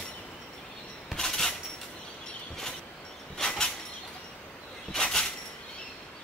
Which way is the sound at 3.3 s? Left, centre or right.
Centre.